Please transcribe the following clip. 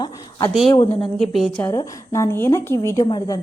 ಅದೇ ಒಂದು ನನಗೆ ಬೇಜಾರು. ನಾನು ಏನಕ್ಕೆ ಈ ವಿಡಿಯೋ ಮಾಡಿದೆ.